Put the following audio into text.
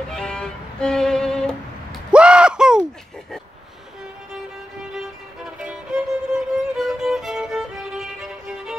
Woohoo!